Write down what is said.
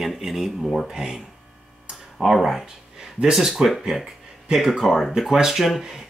In any more pain. All right. This is Qwikpick. Pick a card. The question,